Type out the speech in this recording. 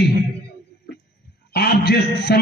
आप जिस।